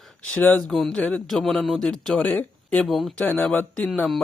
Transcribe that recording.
সিরাজগঞ্জের যমুনা নদীর চরে এবং চায়নাবাঁধ ৩ নম্বর।